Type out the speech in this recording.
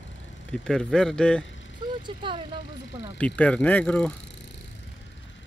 Piper verde. Ce tare, n-am văzut până acum. Piper negru.